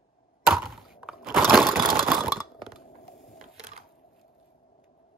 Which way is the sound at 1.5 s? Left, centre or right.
Centre.